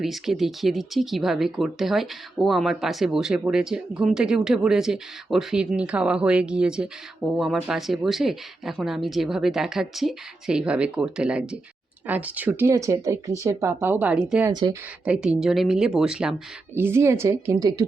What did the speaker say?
ক্রিসকে দেখিয়ে দিচ্ছি কিভাবে করতে হয়। ও আমার পাশে বসে পড়েছে, ঘুম থেকে উঠে পড়েছে, ওর ফিরনি খাওয়া হয়ে গিয়েছে। ও আমার পাশে বসে এখন আমি যেভাবে দেখাচ্ছি সেইভাবে করতে লাগছে। আজ ছুটি আছে, তাই ক্রিসের পাপাও বাড়িতে আছে, তাই তিনজনে মিলে বসলাম। ইজি আছে, কিন্তু একটু।